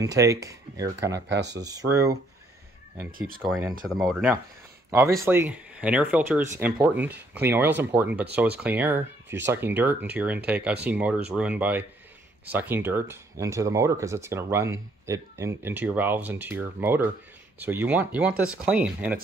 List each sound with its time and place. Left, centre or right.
0.0 s speech: centre
1.3 s speech: right
1.6 s speech: centre
3.1 s speech: right
3.8 s speech: centre